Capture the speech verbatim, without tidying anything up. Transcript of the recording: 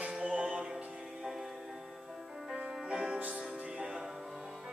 Šlovinki mūsų Dievą.